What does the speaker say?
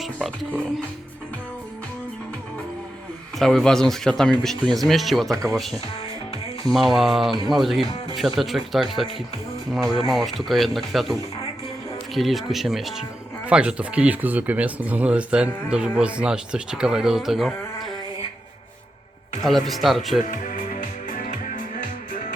Przypadku. Cały wazon z kwiatami by się tu nie zmieścił, a taka właśnie mały taki kwiateczek, tak, taki mała sztuka jedna kwiatu w kieliszku się mieści. Fakt, że to w kieliszku zwykłym jest, no to jest ten, dobrze było znaleźć coś ciekawego do tego. Ale wystarczy.